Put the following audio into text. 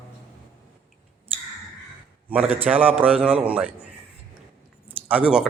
మనకు చాలా ప్రయోజనాలు ఉన్నాయి. అవి ఒకటి.